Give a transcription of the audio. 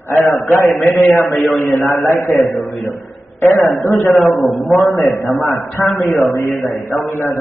အဲ့တော့ ဂိုက်မင်းတရားမယုံရင်လာလိုက်ခဲ့ဆိုပြီးတော့ အဲ့ဒါသူ့ခြေထောက်ကိုမွန်းတဲ့ဓမ္မထမ်းပြီးတော့ ဘုရားကတောင်းပြီးလား။